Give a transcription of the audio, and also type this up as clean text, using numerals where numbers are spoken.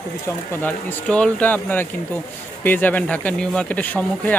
খুবই চমৎকার। স্টলটা আপনারা কিন্তু পেয়ে যাবেন ঢাকা নিউ মার্কেটের সম্মুখে।